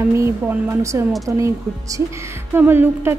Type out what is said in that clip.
আমি বন মানুষের মতনই ঘুরছি। তো আমার লুকটা।